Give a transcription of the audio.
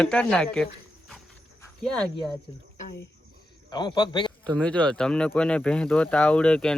ખતરનાક કે ક્યાં ગયા છે? હું પગ ભેગા. તો મિત્રો, તમને કોઈને ભેંસ દોતા આવડે કે?